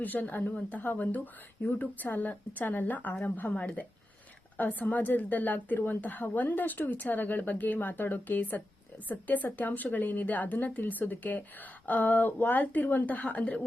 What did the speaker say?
Vision ಅನ್ನುವಂತಹ ಒಂದು YouTube ಚಾನಲ್ನ ಆರಂಭ ಮಾಡಿದೆ. ಸಮಾಜದಲ್ಲಾಗ್ತಿರುವಂತಹ ಒಂದಷ್ಟು ವಿಚಾರಗಳ ಬಗ್ಗೆ ಮಾತಾಡೋಕೆ, ಸತ್ಯ ಸತ್ಯಾಂಶಗಳೇನಿದೆ ಅದನ್ನ ತಿಳಿಸೋದಕ್ಕೆ, ವಾಲ್ತಿರುವಂತಹ ಅಂದ್ರೆ.